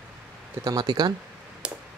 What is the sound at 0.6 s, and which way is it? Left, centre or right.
Speech, right.